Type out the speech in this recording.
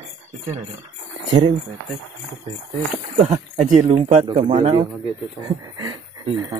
Cecere ada. Cere. Petek, petek. Anjir, lompat ke mana? Gitu.